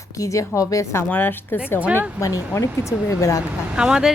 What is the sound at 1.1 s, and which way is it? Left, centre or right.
Speech, left.